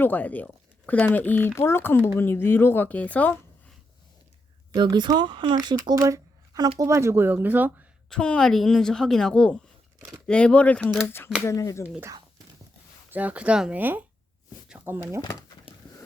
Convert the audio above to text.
가야 돼요. 그 다음에 이 볼록한 부분이 위로 가게 해서 여기서 하나 꼽아주고 여기서 총알이 있는지 확인하고 레버를 당겨서 장전을 해줍니다. 자, 그 다음에 잠깐만요.